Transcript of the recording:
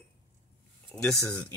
This is,